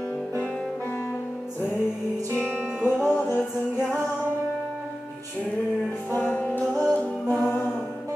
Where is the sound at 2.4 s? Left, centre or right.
Left.